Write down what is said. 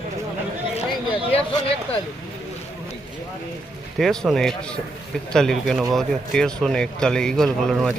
1341 રૂપિયાનો ભાવ થયો. 1341, ઈગલ કલરમાં.